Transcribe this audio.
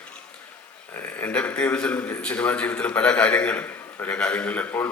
എന്റെ വ്യക്തി ജീവിതത്തിലും സിനിമാ ജീവിതത്തിലും പല കാര്യങ്ങളിലും എപ്പോൾ.